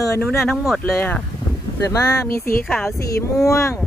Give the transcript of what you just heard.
นินนู้นน่ะทั้งหมดเลยค่ะ สวยมากมีสีขาวสีม่วง